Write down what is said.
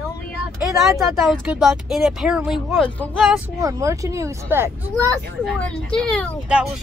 And I thought that was good luck. It apparently was. The last one. What can you expect? The last one, too. That was.